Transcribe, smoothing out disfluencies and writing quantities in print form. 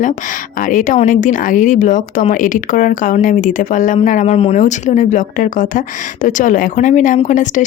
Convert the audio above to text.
আর এটা অনেক দিন আগেরই ব্লগ, তো আমার এডিট করার কারণে আমি দিতে পারলাম না, আর আমার মনেও ছিল না ব্লগটার কথা। তো চলো এখন আমি নামখানা।